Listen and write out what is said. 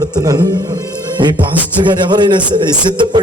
మీ pastor గారు ఎవరైనా సరే సిద్ధపడి.